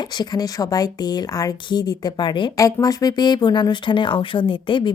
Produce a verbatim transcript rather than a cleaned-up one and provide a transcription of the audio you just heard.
সেখানে সবাই তেল আর ঘি দিতে পারে। এক মাস ব্যাপী এই পুণ্যানুষ্ঠানে অংশ নিতে।